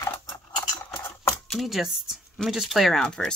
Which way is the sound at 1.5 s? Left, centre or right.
Centre.